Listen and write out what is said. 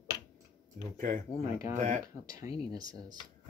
Okay. Oh my God, look how tiny this is.